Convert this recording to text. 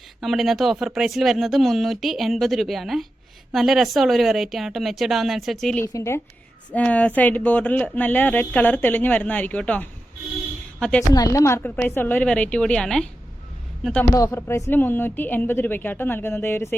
നമ്മുടെ ഇന്നത്തെ ഓഫർ പ്രൈസിൽ വരുന്നത് 380 രൂപയാണ്. നല്ല രസമുള്ളൊരു വെറൈറ്റിയാണ് കേട്ടോ. മെച്ചേർഡ് ആവുന്നതനുസരിച്ച് ഈ ലീഫിന്റെ സൈഡ് ബോർഡറിൽ നല്ല റെഡ് കളർ തെളിഞ്ഞ് വരുന്നതായിരിക്കും കേട്ടോ. അത്യാവശ്യം നല്ല മാർക്കറ്റ് പ്രൈസ് ഉള്ള ഒരു വെറൈറ്റി കൂടിയാണ്. ഇന്നത്തെ നമ്മുടെ ഓഫർ പ്രൈസിൽ 380 രൂപയ്ക്കാട്ടോ നൽകുന്നത്. ഒരു.